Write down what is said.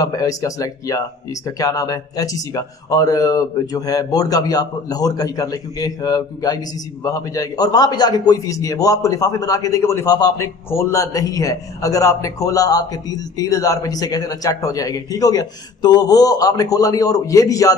इसका सेलेक्ट किया, इसका क्या नाम है, HEC का, और जो है बोर्ड का भी आप लाहौर का ही कर ले, क्योंकि IBCC वहां पे जाएंगे और वहां पे जाके कोई फीस नहीं है। वो आपको लिफाफे बना के देंगे, वो लिफाफा आपने खोलना नहीं है। अगर आपने खोला आपके 3,000 रुपए जिसे कहते हैं ना चट हो जाएंगे, ठीक हो गया। तो वो आपने खोला नहीं। और ये भी याद